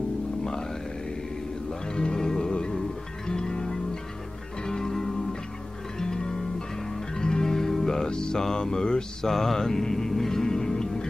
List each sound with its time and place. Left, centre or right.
0.4 s grunt: centre
1.9 s music: left
9.3 s speech: centre